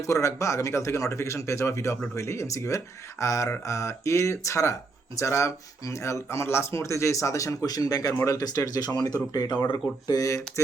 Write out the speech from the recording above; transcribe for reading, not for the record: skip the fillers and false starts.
করে রাখবা, আগামীকাল থেকে নোটিফিকেশন পেয়ে যাবা ভিডিও আপলোড হইলেই এমসিকিউ এর। আর এছাড়া যারা আমার লাস্ট মুহূর্তে যে suggestion question bank আর মডেল টেস্টের যে সমন্বিত রূপটা, এটা অর্ডার করতে।